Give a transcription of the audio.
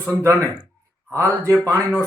અનુસંધાને હાલ જે પાણીનો